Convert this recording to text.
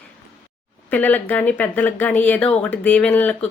పిల్లలకు కానీ పెద్దలకు కానీ ఏదో ఒకటి దీవెనలకు.